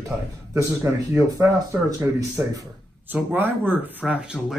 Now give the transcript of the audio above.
Time. This is going to heal faster, it's going to be safer. So why were fractional